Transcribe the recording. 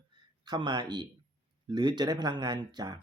เข้ามาอีก หรือจะได้พลังงานจาก